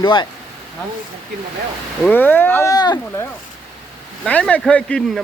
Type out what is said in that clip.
ด้วย ผมกินหมดแล้ว เออ หมดแล้ว ไหนไม่เคยกินนะ